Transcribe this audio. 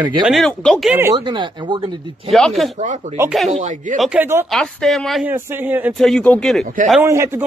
I need to go get it. We're gonna detain this property until I get it. Okay, go. I stand right here and sit here until you go get it. Okay. I don't even have to go.